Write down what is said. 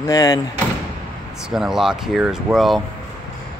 And then it's gonna lock here as well.